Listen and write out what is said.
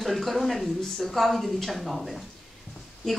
Il coronavirus Covid-19. I